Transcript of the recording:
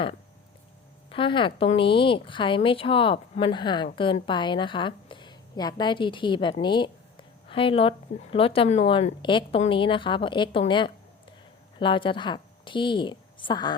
ถ้าหากตรงนี้ใครไม่ชอบมันห่างเกินไปนะคะ อยากได้ทีๆแบบนี้ ให้ลดจำนวน x ตรงนี้นะคะ เพราะ x ตรงเนี้ย เราจะถักที่